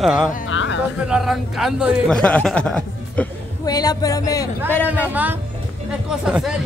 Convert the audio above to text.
Pero arrancando. Huela, pero me mamá, es cosa seria.